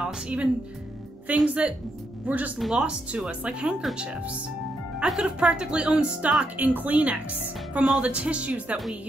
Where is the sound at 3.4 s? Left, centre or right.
Right.